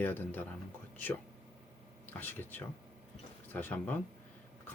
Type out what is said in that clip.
된다라는 거죠. 아시겠죠? 다시 한번.